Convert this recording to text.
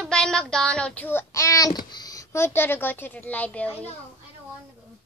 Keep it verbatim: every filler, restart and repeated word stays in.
Buy McDonald's too, and we're gonna go to the library. I know. I don't want to go.